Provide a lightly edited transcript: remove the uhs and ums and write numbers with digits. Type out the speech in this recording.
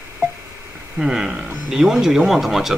うん。で、44万貯まっちゃっ